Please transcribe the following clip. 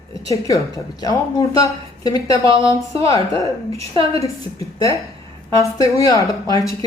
Çekiyorum tabii ki ama burada kemikle bağlantısı vardı. Güçlendirdik splitte. Hastayı uyardım. Ay.